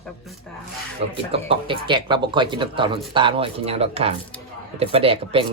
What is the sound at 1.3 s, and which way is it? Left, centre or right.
Speech, centre.